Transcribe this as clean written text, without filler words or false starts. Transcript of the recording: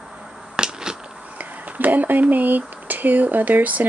Then I made two other